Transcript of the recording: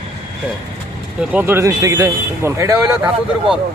হ্যাঁ, কত জিনিসটা কি দেয়? এটা হইলো ধাতু দুর্বল।